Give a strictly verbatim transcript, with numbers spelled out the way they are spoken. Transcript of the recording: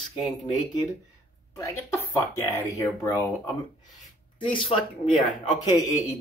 Skank naked. But get the fuck out of here, bro. I'm these fucking, yeah, okay, A E.